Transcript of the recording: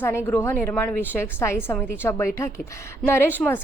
आणि गृहनिर्माण विषयक स्थायी समितीच्या बैठकीत नरेश.